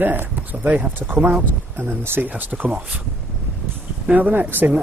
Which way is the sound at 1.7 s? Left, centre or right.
Right.